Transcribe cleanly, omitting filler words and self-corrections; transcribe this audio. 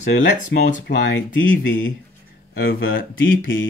So let's multiply dV over dP.